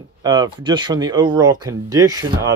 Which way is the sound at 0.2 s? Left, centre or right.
Centre.